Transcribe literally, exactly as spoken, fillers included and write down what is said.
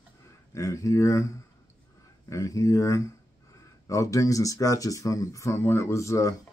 and here, and here. All dings and scratches from, from when it was uh,